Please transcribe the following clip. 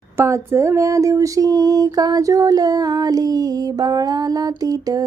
पाचव्या दिवशी काजोल आली, बाळाला तीट.